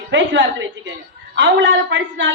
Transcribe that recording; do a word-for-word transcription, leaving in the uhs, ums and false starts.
பேச்சுவார்த்தை வச்சுக்கோங்க. அவங்களால படிச்சனால.